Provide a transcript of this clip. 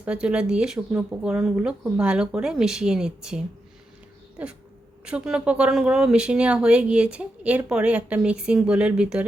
Spatula দিয়ে শুকনো উপকরণগুলো খুব ভালো করে মিশিয়ে নিচ্ছি। তো শুকনো উপকরণগুলো মিশিয়ে নেওয়া হয়ে গিয়েছে। এরপরে একটা মিক্সিং বোলের ভিতরে।